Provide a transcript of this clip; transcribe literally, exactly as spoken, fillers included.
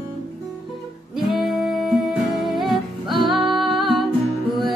Near, far.